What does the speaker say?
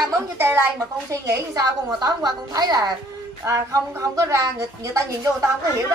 Bốn chữ T đây mà con suy nghĩ sao con ngồi tối hôm qua con thấy là không có ra, người ta nhìn vô người ta không có hiểu.